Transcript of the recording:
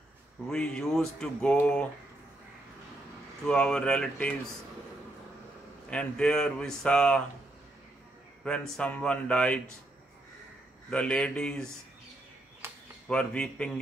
We used to go to our relatives, and there we saw when someone died, the ladies were weeping.